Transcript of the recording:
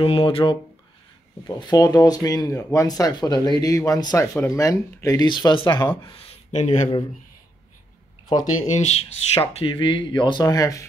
Wardrobe. Four doors mean one side for the lady, one side for the man. Ladies first, huh? Then you have a 14-inch Sharp TV. You also have